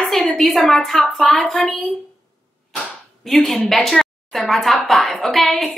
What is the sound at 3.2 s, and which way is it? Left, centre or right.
Speech, centre.